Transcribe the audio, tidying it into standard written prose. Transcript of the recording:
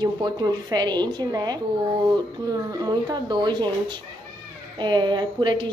Um pouquinho diferente, né? Tô com muita dor, gente. Por aqui.